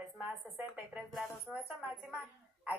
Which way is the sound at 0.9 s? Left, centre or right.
Centre.